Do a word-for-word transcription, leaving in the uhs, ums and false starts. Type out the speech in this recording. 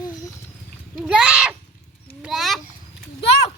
Go!